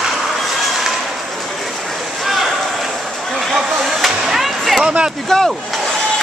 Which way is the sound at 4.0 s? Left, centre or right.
Centre.